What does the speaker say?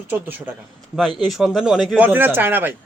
1400 টাকা। ভাই, এই সন্ধান অনেকেরই দরকার। অরিজিনাল চায়না ভাই।